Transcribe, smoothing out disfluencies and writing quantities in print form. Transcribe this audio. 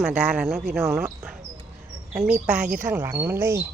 รมดาล่ะเนาะพี่น้องเนาะ มันมีปลาอยู่ทางหลังมันเลย